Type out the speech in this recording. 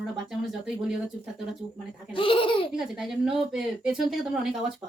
ওরা বাচ্চা মানুষ, যতই বলি ওরা চুপ থাকতে, ওরা চুপ মানে থাকে না, ঠিক আছে? তাই জন্য পেছন থেকে তোমরা অনেক আওয়াজ পাও।